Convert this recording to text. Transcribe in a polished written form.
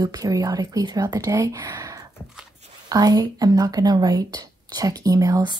Periodically throughout the day. I am not gonna write check emails.